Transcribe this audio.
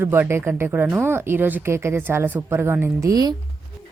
Birthday కంటే కూడాను ఈరోజు కేక్ అయితే చాలా సూపర్గా ఉన్నింది.